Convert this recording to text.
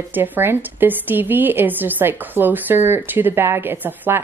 Different. The Stevie is just like closer to the bag. It's a flat